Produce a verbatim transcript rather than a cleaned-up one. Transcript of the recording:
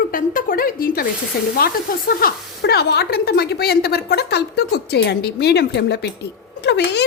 అంతా కూడా దీంట్లో వేసేసేయండి వాటర్తో సహా. ఇప్పుడు ఆ వాటర్ అంతా మగ్గిపోయేంత వరకు కూడా కలుపుతూ కుక్ చేయండి మీడియం ఫ్లేమ్లో పెట్టి. దీంట్లో.